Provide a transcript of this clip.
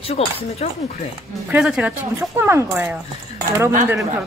고추가 없으면 조금 그래. 그래서 제가 지금 조그만 거예요. 여러분들은 별.